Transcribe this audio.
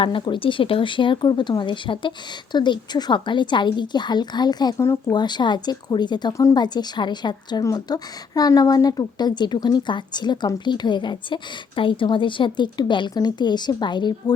রান্না করেছি সেটাও শেয়ার করব তোমাদের সাথে। তো দেখছো সকালে চারিদিকে হালকা হালকা এখনও কুয়াশা আছে। ঘড়িতে তখন বাজে 7:30টার মতো। রান্নাবান্না টুকটাক যেটুখানি কাজ ছিল কমপ্লিট হয়ে গেছে। তাই তোমাদের সাথে একটু ব্যালকনিতে এসে বাইরের।